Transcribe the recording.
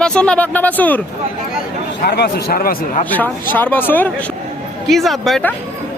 বাছুর না বকনা বাছুর? সার বাছুর, সার বাছুর। ষাঁড় বাছুর। কি জাত ভাই এটা?